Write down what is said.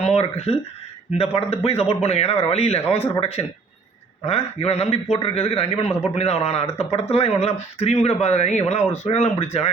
நம்மவர்கள் இந்த படத்தை போய் சப்போர்ட் பண்ணுங்க. ஏன்னா வேறு வழி இல்லை. Kamal sir production. இவனை நம்பி போட்டிருக்கிறதுக்கு கண்டிப்பாக நம்ம சப்போர்ட் பண்ணி தான் ஆகணும். ஆனால் அடுத்த படத்தெல்லாம் இவனெல்லாம் திரும்பி கூட பார்த்துக்காதீங்க. இவனெல்லாம் ஒரு சுயநலம் பிடிச்சவன்.